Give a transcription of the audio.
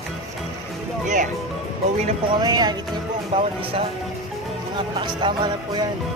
Yeah. Pauwi na po kami. Nakikita niyo po ang bawat isa. Mga taas tama na po yan.